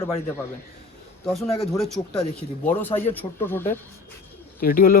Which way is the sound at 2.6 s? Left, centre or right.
Centre.